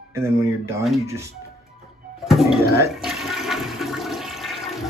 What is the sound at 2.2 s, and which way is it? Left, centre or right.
Toilet flush, centre.